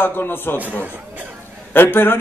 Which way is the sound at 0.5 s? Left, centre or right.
Right.